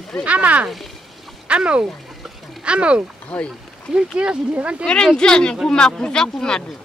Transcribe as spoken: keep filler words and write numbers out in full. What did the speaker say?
आमा आमौ आमौ। Keren kuma kuza kuma.